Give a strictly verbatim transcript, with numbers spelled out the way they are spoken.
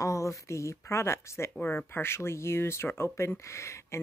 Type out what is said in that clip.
All of the products that were partially used or open, and